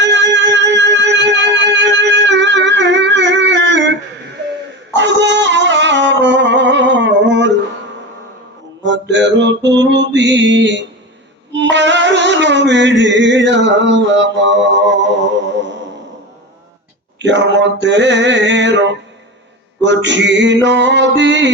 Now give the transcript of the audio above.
ওগো আমার উম্মতের দরদি মায়ার নবীজি আমার, কিয়ামতের কঠিন।